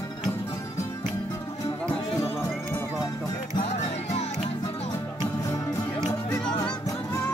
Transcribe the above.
Nos vamos así los dos.